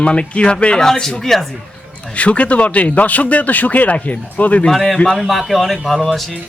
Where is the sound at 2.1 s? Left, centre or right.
Left.